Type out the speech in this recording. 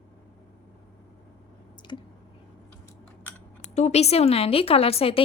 2 పీసే ఉన్నాయండి. కలర్స్ అయితే.